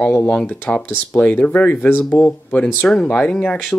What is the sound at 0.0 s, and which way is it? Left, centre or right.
Speech, centre.